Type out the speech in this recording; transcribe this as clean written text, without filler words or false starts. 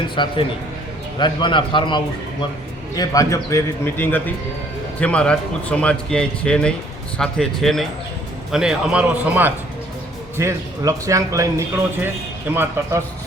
સાથેની રાજભાના farm house ઉપર એ ભાજપ પ્રેરિત મિટિંગ હતી, જેમાં રાજપૂત સમાજ ક્યાંય છે નહીં, સાથે છે નહીં. અને અમારો સમાજ જે લક્ષ્યાંક લઈને નીકળ્યો છે એમાં તટસ્થ.